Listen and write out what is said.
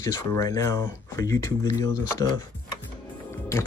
Just for right now, for YouTube videos and stuff.